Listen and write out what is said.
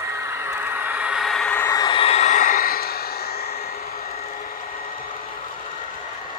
(no speech)